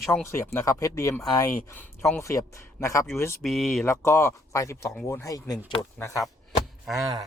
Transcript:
ช่องเสียบนะครับ HDMI ช่องเสียบนะครับ USB แล้วก็ไฟ 12 โวลต์ให้อีก 1 จุดนะครับ